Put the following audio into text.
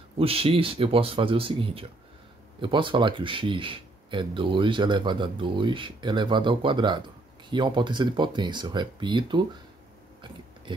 O x, eu posso fazer o seguinte, ó. Eu posso falar que o x é 2 elevado a 2 elevado ao quadrado, que é uma potência de potência. Eu repito,